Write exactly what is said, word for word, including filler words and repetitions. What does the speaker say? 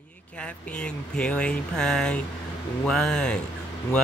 You copying PewDiePie? Why? Why?